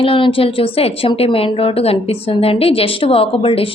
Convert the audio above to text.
నుంచి చూస్తే HMT main road కనిపిస్తుందండి. Just walkable.